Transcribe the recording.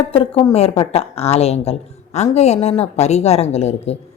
1000க்கும் மேற்பட்ட ஆலயங்கள், அங்கே என்னென்ன பரிகாரங்கள் இருக்குது.